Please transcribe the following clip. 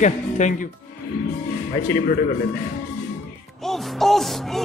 है, thank you. भाई chilli potato कर लेते हैं।